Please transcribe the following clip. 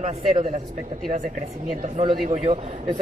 A cero de las expectativas de crecimiento. No lo digo yo, lo